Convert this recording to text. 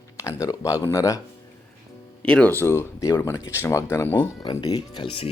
అందరూ బాగున్నారా? ఈరోజు దేవుడు మనకిచ్చిన వాగ్దానము రండి కలిసి.